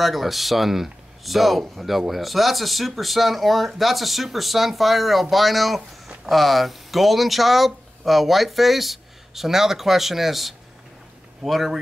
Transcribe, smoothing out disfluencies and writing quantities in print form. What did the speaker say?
Regular. A sun double het. So that's a super sun orange. That's a super sunfire albino golden child, white face. So now the question is, what are we